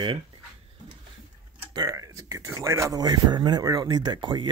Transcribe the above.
In. All right, let's get this light out of the way for a minute. We don't need that quite yet.